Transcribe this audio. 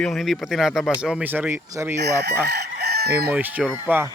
Yung hindi pa tinatabas, oh, may sariwa pa. May moisture pa.